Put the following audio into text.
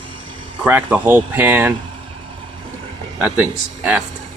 Cracked the whole pan. That thing's effed.